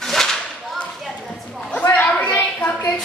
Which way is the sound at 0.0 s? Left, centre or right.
Centre.